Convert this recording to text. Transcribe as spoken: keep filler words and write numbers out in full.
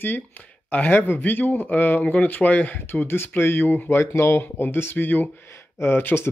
I have a video. Uh, I'm gonna try to display you right now on this video uh, just a